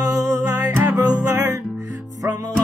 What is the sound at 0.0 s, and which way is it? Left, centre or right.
Music, right.